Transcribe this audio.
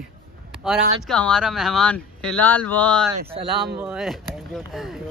और आज का हमारा मेहमान हिलाल बॉय, सलाम boy. Thank you.